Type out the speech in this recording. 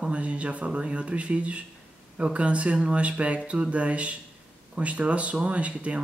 Como a gente já falou em outros vídeos, é o Câncer no aspecto das constelações, que tem